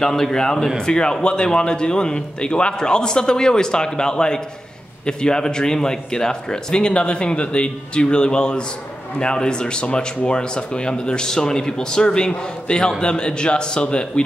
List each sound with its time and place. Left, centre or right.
0.0 s speech: centre